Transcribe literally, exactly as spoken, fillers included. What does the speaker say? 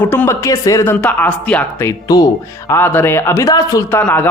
ಕುಟುಂಬಕ್ಕೆ ಸೇರಿದಂತ ಆಸ್ತಿ ಆಗ್ತಾ ಇತ್ತು. ಆದರೆ ಅಬಿದಾ ಸುಲ್ತಾನ್ ಆಗ.